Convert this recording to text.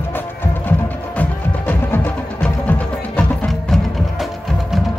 (no speech)